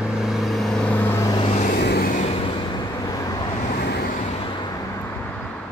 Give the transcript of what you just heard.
(no speech)